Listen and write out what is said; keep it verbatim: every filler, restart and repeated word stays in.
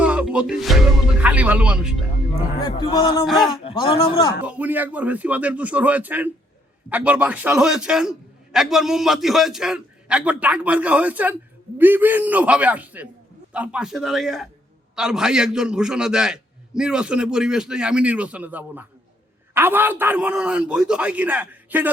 মতিন সাহেবের মতো খালি ভালো মানুষ না। একটু ভালো না আমরা, ভালো না আমরা। তো উনি একবার ফেসিবাদের দূষর হয়েছেন, একবার বাকশাল হয়েছেন, একবার মোমবাতি হয়েছেন, একবার টাক মার্কা হয়েছেন, বিভিন্ন ভাবে আসছেন। তার পাশে দাঁড়াইয়া তার ভাই একজন ঘোষণা দেয়, নির্বাচনে পরিবেশ নেই, আমি নির্বাচনে যাব না। আবার তার মনোনয়ন বৈধ হয় কিনা সেটা।